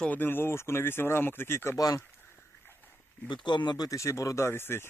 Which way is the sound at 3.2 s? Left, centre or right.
Left.